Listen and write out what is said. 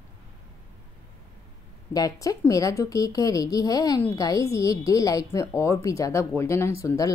That's it, मेरा जो cake है रेडी है। एंड गाइज ये डे लाइट में और भी ज़्यादा गोल्डन एंड सुंदर।